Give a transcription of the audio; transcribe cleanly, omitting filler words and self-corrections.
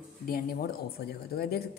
DND mode of हो जाएगा। तो गाइस देख सकते